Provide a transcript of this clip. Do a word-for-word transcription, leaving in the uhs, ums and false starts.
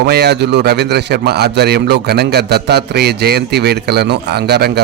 సోమయాజులు రవీంద్ర శర్మ ఆధ్వర్యంలో ఘనంగా దత్తాత్రేయ జయంతి వేడుకలను అంగరంగ.